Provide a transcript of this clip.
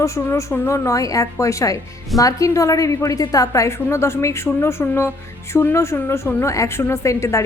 00091 পয়সায়। মার্কিন ডলারের বিপরীতে তা প্রায় 0.0000010 সেন্টে দাঁড়িয়ে।